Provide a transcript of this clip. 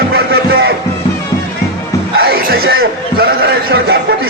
পর্যন্ত এই দেশে জনগণের সরকার।